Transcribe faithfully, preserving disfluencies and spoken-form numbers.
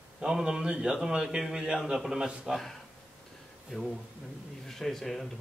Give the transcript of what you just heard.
Ja, men de nya, de verkar ju vilja ändra på det mesta. Jo, men i och för sig så är det inte.